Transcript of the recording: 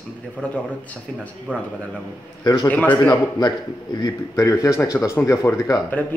Με τη διαφορά του αγρότη της Αθήνας. Δεν μπορώ να το καταλάβω. Θεωρείς ότι πρέπει οι περιοχές να εξεταστούν διαφορετικά. Πρέπει.